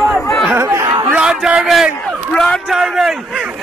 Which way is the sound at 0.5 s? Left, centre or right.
Right.